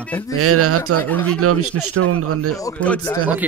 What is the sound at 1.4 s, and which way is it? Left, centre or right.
Speech, right.